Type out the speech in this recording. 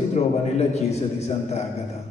Si trova nella chiesa di Sant'Agata.